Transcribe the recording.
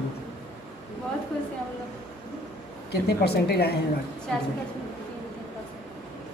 बहुत खुश हैं हम लोग। कितने परसेंटेज आए हैं आज? 86.33%।